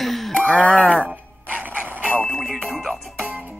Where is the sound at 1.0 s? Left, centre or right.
Right.